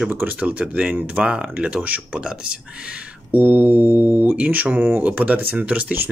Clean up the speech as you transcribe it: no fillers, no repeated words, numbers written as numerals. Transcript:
Використали день-два для того, щоб податися. У іншому податися на туристичну.